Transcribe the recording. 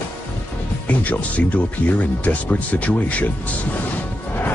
Angels seem to appear in desperate situations.